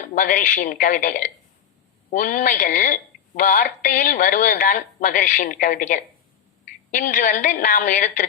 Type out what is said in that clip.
மகரிஷியின் கவிதைகள். உண்மைகள் வார்த்தையில் வருவதுதான் மகரிஷியின் கவிதைகள். இன்று நாம் எடுத்திருக்க.